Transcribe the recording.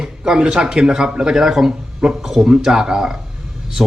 ก็มีรสชาติเค็มนะครับ แล้วก็จะได้ความรสขมจาก โส